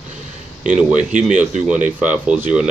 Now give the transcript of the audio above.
Anyway, hit me up 318-540.